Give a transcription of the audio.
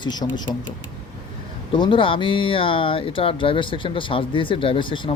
সঙ্গে সংযোগ। তো বন্ধুরা, আমি এটা ড্রাইভার সেকশনটা সার্চ দিয়েছি, ড্রাইভার সেকশন।